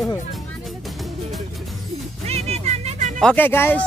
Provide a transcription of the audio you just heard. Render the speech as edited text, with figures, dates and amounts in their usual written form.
Oke, guys.